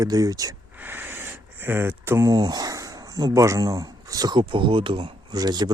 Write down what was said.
Дають. Тому, ну, бажано в суху погоду вже зібрати.